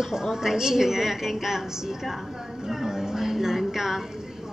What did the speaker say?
學啊，定呢條友有 N 加有 C 加，梗係啦。兩加。